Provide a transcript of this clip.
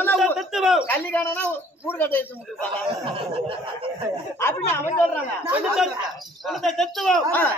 தத்துவம். கள்ளிக்கானா வீடு கட்ட எடுத்து முடிப்பாங்க அப்படின்னு அவன் சொல்றாங்க. தத்துவம்.